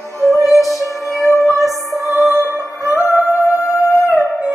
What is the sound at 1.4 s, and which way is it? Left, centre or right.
Music, centre.